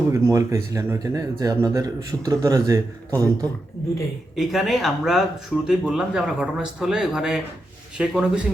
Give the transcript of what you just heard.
Mobile পেয়েছিলেন ওইখানে, যে আপনাদের সূত্র দ্বারা যে তদন্ত? দুইটাই। এইখানে আমরা শুরুতেই বললাম যে আমরা ঘটনাস্থলে ওখানে সে কোনো কিছু।